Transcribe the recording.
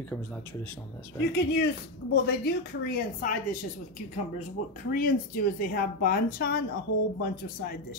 Cucumber's not traditional in this, right? You can use, well, they do Korean side dishes with cucumbers. What Koreans do is they have banchan, a whole bunch of side dishes.